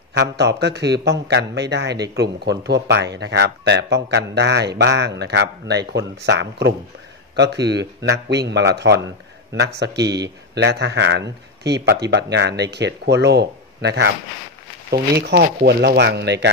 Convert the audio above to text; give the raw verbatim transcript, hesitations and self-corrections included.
คำตอบก็คือป้องกันไม่ได้ในกลุ่มคนทั่วไปนะครับ แต่ป้องกันได้บ้างนะครับในคนสามกลุ่ม ก็คือนักวิ่งมาราธอน นักสกี และทหารที่ปฏิบัติงานในเขตขั้วโลกนะครับ ตรงนี้ข้อควรระวังในการ